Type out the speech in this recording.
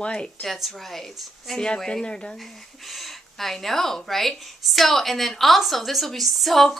White. That's right. See, I've been there, done that. I know, right? So, and then also, this will be so